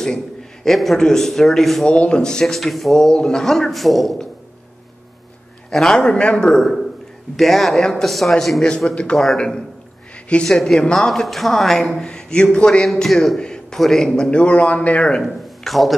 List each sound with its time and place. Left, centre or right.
0.0 s a man's voice: centre
1.9 s speech: centre
3.1 s speech: centre
5.7 s speech: centre
8.6 s speech: centre
10.4 s speech: centre
12.0 s a sound: centre
12.5 s a man's voice: centre
12.8 s a man's voice: centre
15.2 s speech: centre